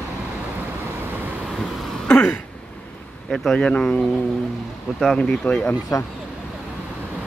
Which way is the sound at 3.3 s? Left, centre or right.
Centre.